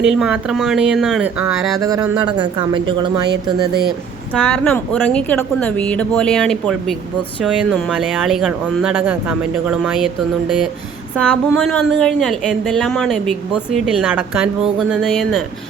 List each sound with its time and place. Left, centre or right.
0.0 s speech: centre
1.8 s speech: centre
4.4 s speech: centre
11.2 s speech: centre